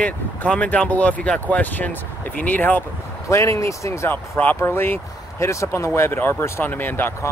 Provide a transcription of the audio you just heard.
Comment down below if you got questions. If you need help planning these things out properly, hit us up on the web at arboristondemand.com.